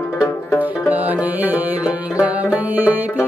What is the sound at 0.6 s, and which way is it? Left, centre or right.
Music, right.